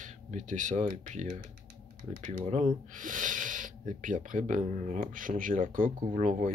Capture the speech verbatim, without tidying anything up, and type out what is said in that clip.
Mettez ça et puis, euh, et puis voilà, hein. Et puis après, ben voilà, changez la coque ou vous l'envoyez.